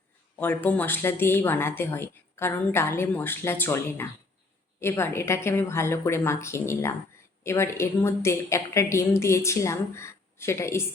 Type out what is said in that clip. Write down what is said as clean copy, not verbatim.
অল্প মশলা দিয়েই বানাতে হয়, কারণ ডালে মশলা চলে না। এবার এটাকে আমি ভালো করে মাখিয়ে নিলাম। এবার এর মধ্যে একটা ডিম দিয়েছিলাম, সেটা।